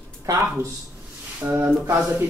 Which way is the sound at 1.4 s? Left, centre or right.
Right.